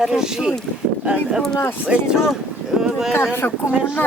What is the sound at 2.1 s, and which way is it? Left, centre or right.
Speech, centre.